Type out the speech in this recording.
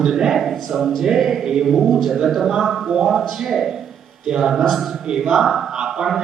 ને સમજે એવું જગતમાં કોણ છે? ધ્યાનસ્થ એવા આપણને.